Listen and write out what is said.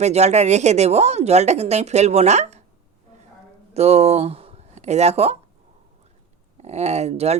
জলটা রেখে দেবো, জলটা কিন্তু আমি ফেলবো না। তো এই দেখো জল।